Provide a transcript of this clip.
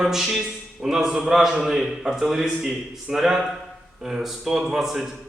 М6 у нас зображений артилерійський снаряд 120.